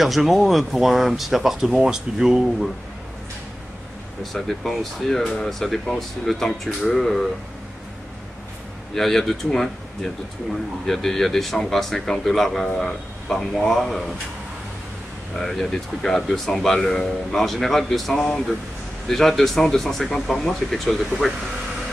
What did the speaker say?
L'hébergement pour un petit appartement, un studio? Mais ça dépend aussi le temps que tu veux. Il y a de tout, hein. Il y a de tout, hein. Il y a des chambres à 50 dollars par mois. Il y a des trucs à 200 balles. Mais en général, 200, déjà 200, 250 par mois, c'est quelque chose de correct.